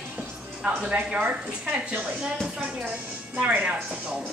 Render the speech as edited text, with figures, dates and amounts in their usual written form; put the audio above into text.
Out in the backyard? It's kind of chilly. Not in the front yard. Not right now, it's too cold.